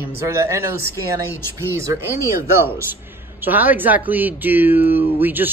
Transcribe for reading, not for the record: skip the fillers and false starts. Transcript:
or the InnoScan HPs or any of those. So how exactly do we just